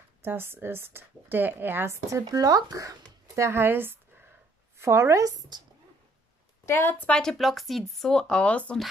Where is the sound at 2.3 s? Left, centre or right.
Right.